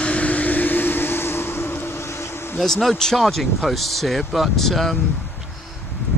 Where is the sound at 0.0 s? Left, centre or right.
Left.